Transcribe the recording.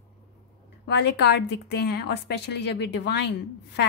वाले कार्ड दिखते हैं और स्पेशली जब ये डिवाइन।